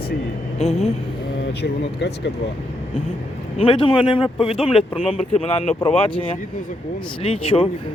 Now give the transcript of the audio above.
Угу. Червоноткацька 2. Угу. Ну, я думаю, вони мене повідомлять про номер кримінального провадження. Згідно закону, слідчого. повинні.